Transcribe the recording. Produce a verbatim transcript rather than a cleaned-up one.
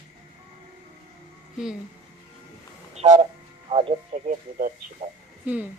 হুম। আসার আগের থেকে দুধ হচ্ছিল। হুম।